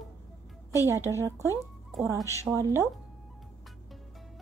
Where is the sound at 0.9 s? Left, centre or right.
Centre.